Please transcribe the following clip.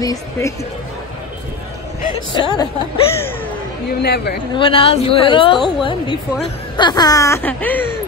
These things. Shut up. You've never. When I was You probably little. stole one before.